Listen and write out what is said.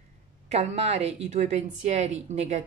Calmare i tuoi pensieri negativi.